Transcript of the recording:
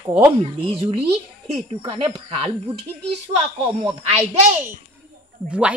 মিলি Julie, সেইটো কাৰণে ভাল বুদ্ধি দিছো আকৌ মই ভাই দেই। বোৱাৰী।